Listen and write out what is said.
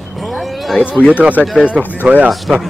Ja, jetzt, wo ihr drauf seid, wäre es noch zu teuer.